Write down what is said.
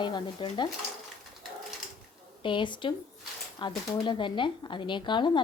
വന്നിട്ടുണ്ട്. ടേസ്റ്റും അതുപോലെ തന്നെ അതിനേക്കാളും.